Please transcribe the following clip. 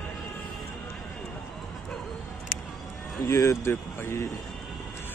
ये देखो भाई।